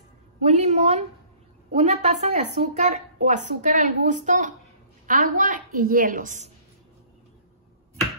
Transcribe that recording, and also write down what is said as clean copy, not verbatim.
Un limón, una taza de azúcar o azúcar al gusto, agua y hielos.